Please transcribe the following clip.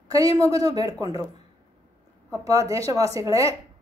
ಕೈ ಮುಗಿದು ಬೇಡ್ಕೊಂಡ್ರು, ಅಪ್ಪ ದೇಶವಾಸಿಗಳೇ.